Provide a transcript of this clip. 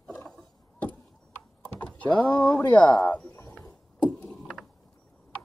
Tchau, obrigado.